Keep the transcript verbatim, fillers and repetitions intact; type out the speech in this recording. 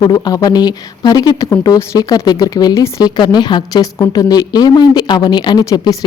ఇప్పుడు అవని పరిగెత్తుకుంటూ శ్రీకర్ దగ్గరికి వెళ్ళి శ్రీకర్ని హగ్ చేసుకుంటుంది. ఏమైంది అవని అని చెప్పి.